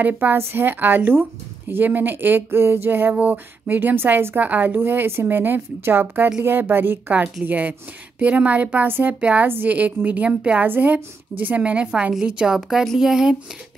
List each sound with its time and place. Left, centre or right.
0.0 s speech: right
0.4 s a woman's voice: right
4.4 s a woman's voice: right; by 13.4 s centre